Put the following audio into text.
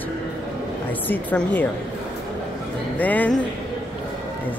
I see it from here. And then there's